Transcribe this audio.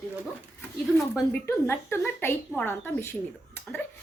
ಇರೋದು. ಇದು ನಾವು ಬಂದುಬಿಟ್ಟು ನಟ್ಟನ್ನು ಟೈಟ್ ಮಾಡೋ ಅಂಥ ಮಿಷಿನ್ ಇದು. ಅಂದರೆ.